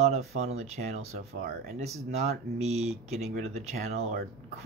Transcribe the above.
Lot of fun on the channel so far, and this is not me getting rid of the channel or